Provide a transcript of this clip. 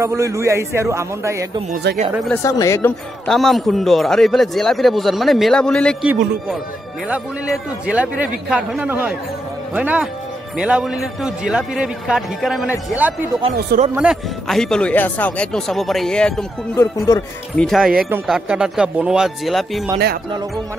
লৈ আহিছে আৰু আমন দাই একদম মজাকে। আৰু এইফালে চাওক না, একদম তামাম সুন্দৰ। আৰু এইফালে জেলাপিৰে বজাৰ, মানে মেলা বুলিলে কি বন্ধুসকল, মেলা বুলিলেতো জেলাপিৰে বিখ্যাত, হয় না নহয়? হয় না? মেলা বুলিলেতো জেলাপিৰে বিখ্যাত। সেইকাৰণে মানে জেলাপি দোকান ওচৰত মানে আহি পালো। এয়া চাওক, একদম চাব পাৰে, এয়া একদম সুন্দৰ সুন্দৰ মিঠাই, একদম টাটকা টাটকা বনোৱা জেলাপি। মানে আপোনালোকক মানে।